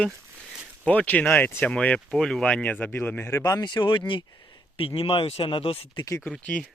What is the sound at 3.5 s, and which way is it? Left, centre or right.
Speech, left.